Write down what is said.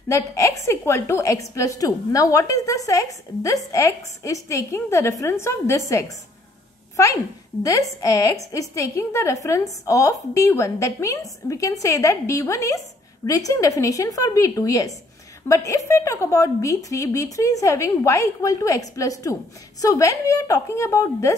That x equal to x plus 2. Now what is this x? This x is taking the reference of this x. Fine. This x is taking the reference of D1. That means we can say that D1 is reaching definition for B2. Yes. But if we talk about B3, B3 is having y equal to x plus 2. So when we are talking about this